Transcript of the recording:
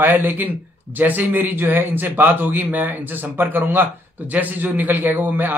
लेकिन जैसे ही मेरी जो है इनसे बात होगी, मैं इनसे संपर्क करूंगा, तो जैसे जो निकल के आएगा वो मैं।